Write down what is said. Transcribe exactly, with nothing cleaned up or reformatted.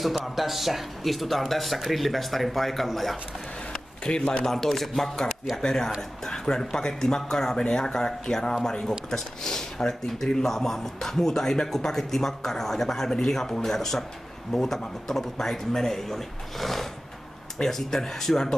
Istutaan tässä, istutaan tässä grillimestarin paikalla ja grillaillaan toiset makkarat vielä perään, että kyllä nyt paketti makkaraa menee aika äkkiä naamariin, kun tässä alettiin grillaamaan, mutta muuta ei mene kuin paketti makkaraa ja vähän meni lihapullia tuossa muutama, mutta loput mä heitin menee jo. Niin. Ja sitten syön.